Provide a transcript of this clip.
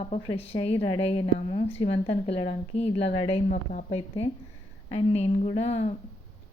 పాప ఫ్రెష్ అయ్యి రెడీ అయినాము శ్రీమంతానికి వెళ్ళడానికి. ఇలా రెడీ అయింది మా పాప అయితే. అండ్ నేను కూడా.